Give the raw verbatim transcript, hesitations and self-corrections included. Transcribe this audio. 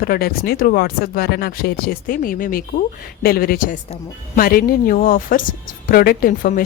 ప్రొడక్ట్స్ని through WhatsApp ద్వారా నాకు share చేస్తే మేమే మీకు డెలివరీ చేస్తాము. మరిన్ని new offers, product information.